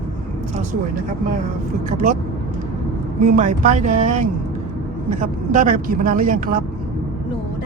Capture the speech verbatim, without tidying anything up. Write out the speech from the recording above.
สาวสวยนะครับมาฝึกขับรถ มือใหม่ป้ายแดงนะครับ ได้ใบขับขี่มานานหรือยังครับ หนู